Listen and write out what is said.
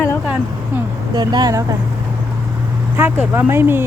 แล้วกันเดินได้แล้วกัน ถ้าเกิดว่าไม่มี